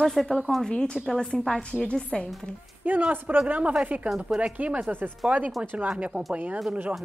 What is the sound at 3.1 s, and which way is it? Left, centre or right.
Speech, right.